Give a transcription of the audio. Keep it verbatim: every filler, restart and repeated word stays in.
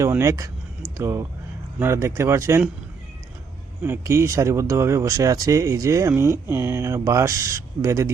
অনেক। তো আপনারা দেখতে পাচ্ছেন কি সারিবদ্ধভাবে বসে আছে। এই যে আমি বাঁশ বেঁধে।